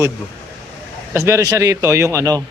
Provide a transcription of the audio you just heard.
Tapos meron siya rito yung ano,